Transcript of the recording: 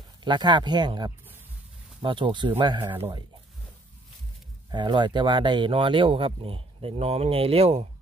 ราคาแพงครับ บ่าวโชคซื้อมา 500 500 แต่ว่าได้หน่อเร็วครับ นี่ ได้หน่อมันใหญ่เร็ว